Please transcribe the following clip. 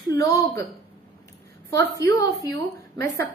लोग, for few of you, मैं सब।